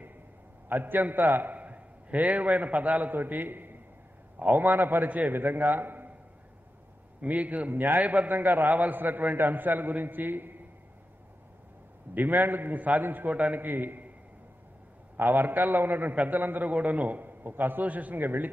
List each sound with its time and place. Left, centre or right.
0.7 s a man's voice: right
7.2 s a man's voice: right
12.1 s a man's voice: right
15.1 s a man's voice: right